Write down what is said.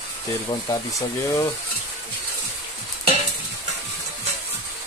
तेल पनि तातिसक्यो।